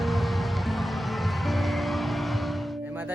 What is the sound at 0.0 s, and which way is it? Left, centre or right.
Music, centre.